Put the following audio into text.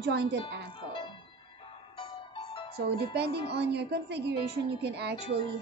Jointed ankle. So depending on your configuration, you can actually